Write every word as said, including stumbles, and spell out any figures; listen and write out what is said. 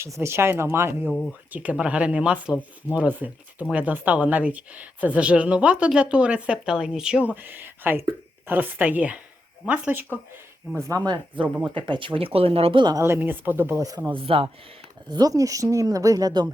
Звичайно, маю тільки маргарин і масло в морозилці. Тому я достала навіть це зажирнувато для того рецепту, але нічого, хай розтає масличко, і ми з вами зробимо те печиво. Ніколи не робила, але мені сподобалось воно за зовнішнім виглядом.